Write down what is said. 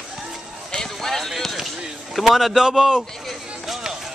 Hey, the winners and losers. Come on, Adobo.